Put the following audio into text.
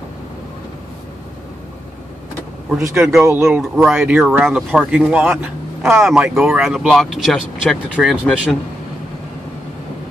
We're just going to go a little ride here around the parking lot. I might go around the block to check the transmission.